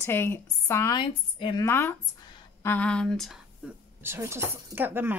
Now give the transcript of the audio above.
Sides in that, and shall we just get them